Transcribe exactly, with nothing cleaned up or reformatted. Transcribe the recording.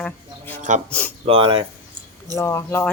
ครับ รออะไร รอรอ